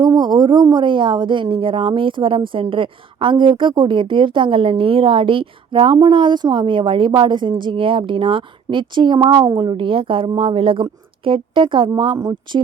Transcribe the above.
ஒரு முறையாவது நீங்கள் ராமேஸ்வரம் சென்று அங்கே இருக்கக்கூடிய தீர்த்தங்களில் நீராடி ராமநாத சுவாமியை வழிபாடு செஞ்சீங்க அப்படின்னா நிச்சயமாக உங்களுடைய கர்மா விலகும். கெட்ட கர்மா முற்றிலும்.